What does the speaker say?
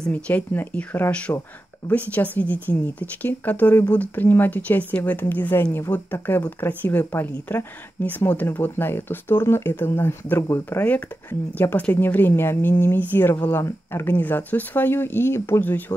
Замечательно и хорошо. Вы сейчас видите ниточки, которые будут принимать участие в этом дизайне. Вот такая вот красивая палитра. Не смотрим вот на эту сторону, это у нас другой проект. Я последнее время минимизировала организацию свою и пользуюсь.